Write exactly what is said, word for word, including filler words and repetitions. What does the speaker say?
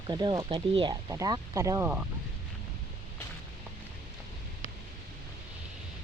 กระดอกกระเดี่ยกระดักกระดอ